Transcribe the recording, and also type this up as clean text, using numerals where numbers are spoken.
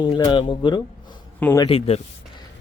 ఇలా ముగ్గురు, ముంగటి ఇద్దరు.